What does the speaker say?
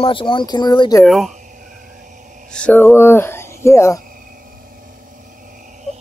Much one can really do. So, yeah.